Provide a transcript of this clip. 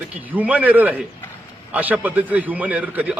की human error आहे. अशा पद्धतीचे ह्युमन एरर कधी.